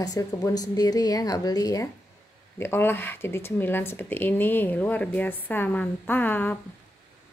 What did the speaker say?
Hasil kebun sendiri ya, nggak beli ya. Diolah jadi cemilan seperti ini, luar biasa, mantap.